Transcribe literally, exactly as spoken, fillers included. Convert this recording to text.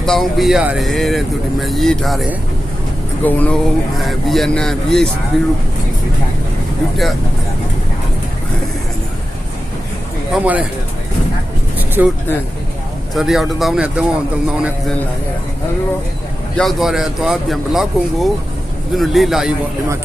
တောင်းပေးရတယ်တဲ့သူဒီမှာရေးထားတယ်အကုန်လုံးအဲဗီယက်နမ် B H လူတက်ကောင်းပါလေကျုပ်အဲဆိုတယောက်တစ်သောင်းနဲ့သုံးအောင်သုံးသောင်းနဲ့ဦးဇင်းလာခဲ့တာအဲတော့ရောက်သွားတယ်အသွားပြန်ဘလောက်ကုန်ကိုဦးဇင်းတို့လေးလာရေးပေါ့ဒီမှာ။